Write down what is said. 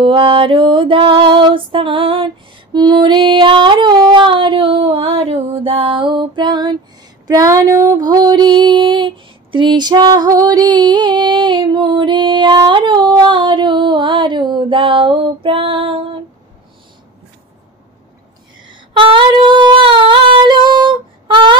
আরো দাও স্থান, মোরে আরো আরো আরো দাও প্রাণ, প্রাণ ভরিয়ে তৃষা হরিয়ে মোরে আরো আরো আরো দাও প্রাণ। আরো আলো।